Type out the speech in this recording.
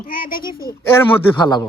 হ্যাঁ দেখেছি। এর মধ্যে ফালাবো।